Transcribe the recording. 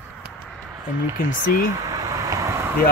And you can see the